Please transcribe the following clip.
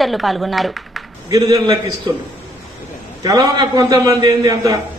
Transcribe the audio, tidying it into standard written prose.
పాల్గొన్నారు. గిరిజనులకు ఇస్తున్నారు. తెలవక కొంతమంది ఏంది అంత.